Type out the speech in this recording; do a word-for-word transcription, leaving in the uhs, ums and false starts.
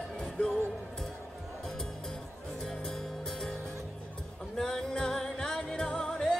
Door. I'm knock, knock, knocking on.